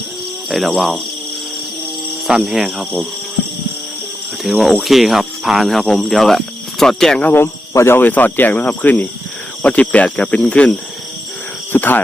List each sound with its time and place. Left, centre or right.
0.8 s speech: centre
2.2 s speech: centre
4.4 s speech: centre
7.3 s speech: left
7.9 s speech: left
11.7 s speech: left